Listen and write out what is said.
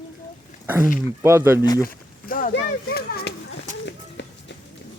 Падалью. Да.